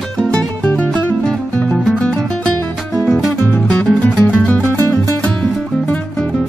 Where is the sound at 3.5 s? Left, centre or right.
Left.